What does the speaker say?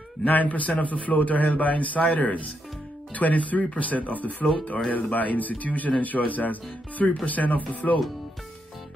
9% of the float are held by insiders. 23% of the float are held by institution, and shorts has 3% of the float.